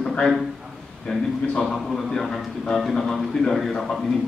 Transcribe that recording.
Terkait. Ya, ini mungkin salah satu nanti yang akan kita tindak lanjuti dari rapat ini.